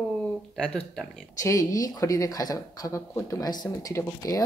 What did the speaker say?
놔뒀답니다. 제2 거리대 가갖고 또 말씀을 드려볼게요.